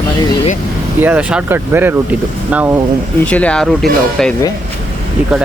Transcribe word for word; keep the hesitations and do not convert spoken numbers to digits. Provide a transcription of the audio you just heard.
ಬಂದಿದ್ದೀವಿ. ಯಾವ್ದು ಶಾರ್ಟ್ಕಟ್ ಬೇರೆ ರೂಟ್ ಇದು. ನಾವು ಇನಿಷಿಯಲಿ ಆ ರೂಟಿಂದ ಹೋಗ್ತಾ ಇದ್ವಿ ಈ ಕಡೆ.